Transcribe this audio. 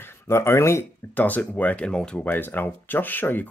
Not only does it work in multiple ways, and I'll just show you